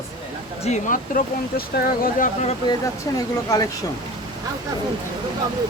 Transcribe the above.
জি, মাত্র 50 টাকা গজে আপনারা পেয়ে যাচ্ছেন এগুলো কালেকশন।